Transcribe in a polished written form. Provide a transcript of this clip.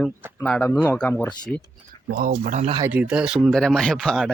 നടന്നു നോക്കാം കുറച്ച്. ഓ, ഇവിടെ നല്ല ഹരിത സുന്ദരമായ പാട.